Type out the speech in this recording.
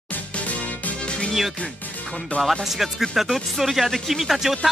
クニオくん、今度は私が作ったドッジソルジャーで君たちを倒